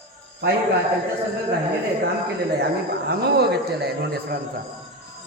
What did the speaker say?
पाहिका त्यांच्या संग राहिलेलं आहे, काम केलेलं आहे, आम्ही अनुभव घेतलेला आहे धोंडे सरांचा.